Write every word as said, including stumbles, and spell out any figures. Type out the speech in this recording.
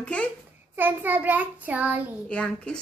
Anche senza braccioli. E anche.